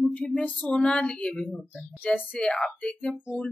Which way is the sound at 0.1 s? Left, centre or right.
Centre.